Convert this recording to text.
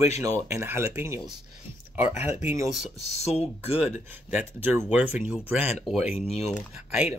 Original and jalapenos? Are jalapenos so good that they're worth a new brand or a new item?